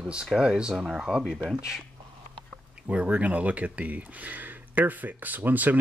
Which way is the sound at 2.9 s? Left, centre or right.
Right.